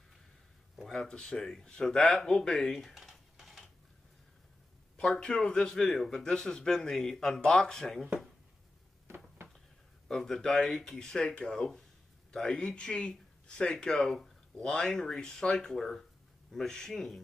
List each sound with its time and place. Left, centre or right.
0.8 s speech: centre
4.9 s speech: centre
9.0 s a sound: right
10.0 s speech: centre